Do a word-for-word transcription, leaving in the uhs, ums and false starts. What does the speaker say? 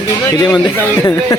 किती म्हणते?